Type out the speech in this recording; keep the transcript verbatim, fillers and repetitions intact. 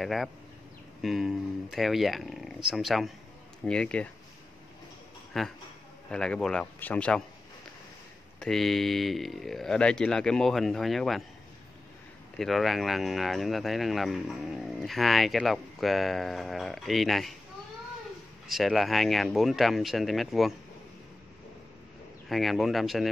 Ráp um, theo dạng song song như thế kia ha. Đây là cái bộ lọc song song. Thì ở đây chỉ là cái mô hình thôi nhé các bạn. Thì rõ ràng là chúng ta thấy rằng là hai cái lọc uh, Y này sẽ là hai nghìn bốn trăm xăng ti mét vuông, hai nghìn bốn trăm xăng ti mét.